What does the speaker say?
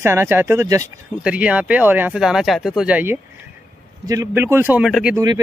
से आना चाहते हो तो जस्ट उतरिए यहाँ पे, और यहाँ से जाना चाहते हो तो जाइए। बिल्कुल 100 मीटर की दूरी पे।